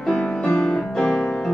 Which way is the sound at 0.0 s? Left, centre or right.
Centre.